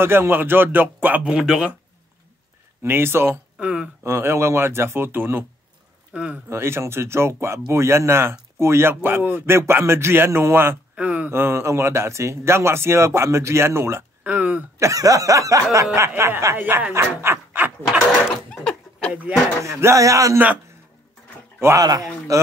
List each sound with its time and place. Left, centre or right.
0.0 s speech: right
1.2 s speech: centre
2.8 s speech: right
3.5 s speech: centre
4.0 s speech: right
6.1 s speech: centre
6.5 s speech: right
14.8 s snicker: right
16.2 s speech: right
16.5 s speech: right
18.5 s a sound: centre
19.6 s speech: right
21.7 s snicker: right